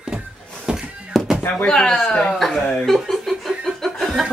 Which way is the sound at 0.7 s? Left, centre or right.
Centre.